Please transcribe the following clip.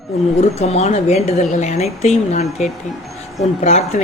உன் உருக்கமான வேண்டுதல்களை அனைத்தையும் நான் கேட்டேன். உன் பிரார்த்தனை.